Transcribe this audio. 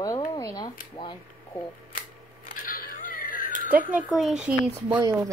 Royal Arena 1, cool. Technically, she spoils.